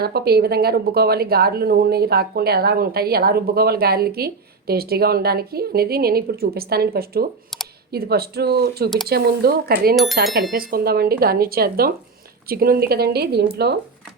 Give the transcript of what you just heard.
మినపప్పు ఏ విధంగా రుబ్బుకోవాలి, గారెలు నూనె రాకుండా ఎలా ఉంటాయి, ఎలా రుబ్బుకోవాలి గారెలకి టేస్టీగా ఉండడానికి అనేది నేను ఇప్పుడు చూపిస్తానండి. ఫస్ట్ చూపించే ముందు కర్రీని ఒకసారి కలిపేసుకుందామండి, గార్నిష్ చేద్దాం. చికెన్ ఉంది కదండి, దీంట్లో.